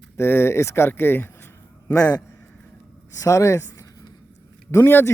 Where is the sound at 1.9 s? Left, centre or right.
Left.